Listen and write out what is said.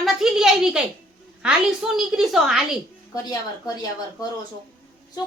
નથી લઈ આવી કઈ. હાલી શું નીકળી છો હાલી? કરિયાવર કરિયાવર કરો છો. શું?